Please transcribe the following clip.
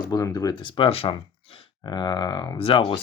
Будемо дивитись. Перша. Взяв ось.